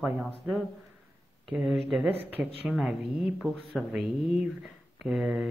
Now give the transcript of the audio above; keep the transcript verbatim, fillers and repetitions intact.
Croyance-là, que je devais sketcher ma vie pour survivre, que.